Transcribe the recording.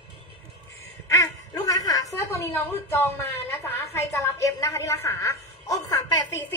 อ่ะลูกค้าค่ะเสื้อตัวนี้น้องหลุดจองมานะจ๊ะใครจะรับ F นะคะที่ราคาอก38 40